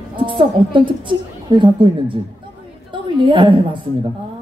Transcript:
특성, 어떤 특징을 갖고 있는지. W요? 네, 맞습니다.